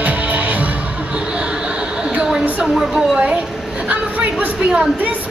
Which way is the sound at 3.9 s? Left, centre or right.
Right.